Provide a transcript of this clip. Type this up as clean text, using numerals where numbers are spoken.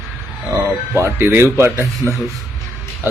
Party, rave party అంటున్నారు.